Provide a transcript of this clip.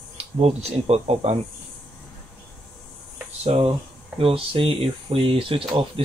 Voltage input op-amp. So you'll see if we switch off this.